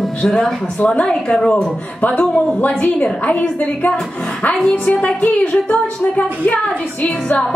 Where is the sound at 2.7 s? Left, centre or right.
Left.